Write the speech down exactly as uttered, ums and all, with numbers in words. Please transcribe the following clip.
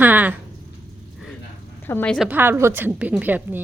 ทำไมสภาพรถฉันเป็นแบบนี้